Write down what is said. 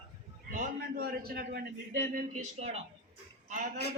Government వారు ఇచ్చినటువంటి mid day meal తీసుకోవడం. ఆ తర్వాత.